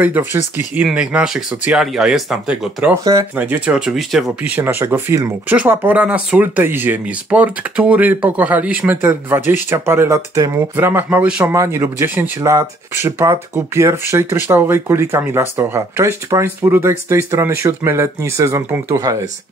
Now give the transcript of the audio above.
I do wszystkich innych naszych socjali, a jest tam tego trochę, znajdziecie oczywiście w opisie naszego filmu. Przyszła pora na sól tej ziemi. Sport, który pokochaliśmy te 20 parę lat temu w ramach Małyszomanii lub 10 lat w przypadku pierwszej kryształowej kuli Kamila Stocha. Cześć Państwu, Rudek z tej strony, siódmy letni sezon Punktu HS.